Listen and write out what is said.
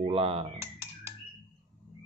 Pula.